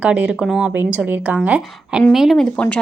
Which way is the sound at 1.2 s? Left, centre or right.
Right.